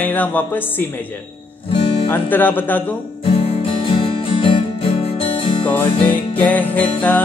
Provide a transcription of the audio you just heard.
नहीं रहा वापस सी मेजर। अंतरा बता दूं, कौन कहता।